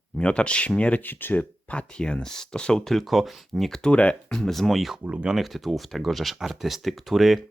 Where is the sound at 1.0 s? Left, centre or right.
Left.